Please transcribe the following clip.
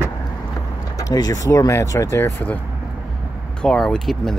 There's your floor mats right there for the car. We keep them in the